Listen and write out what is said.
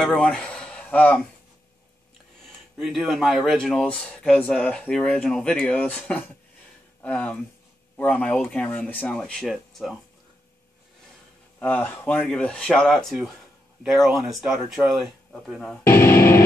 Everyone, redoing my originals because the original videos were on my old camera and they sound like shit. So, wanted to give a shout out to Daryl and his daughter Charlie up in.